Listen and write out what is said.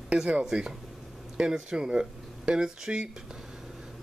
It's healthy, and it's tuna, and it's cheap.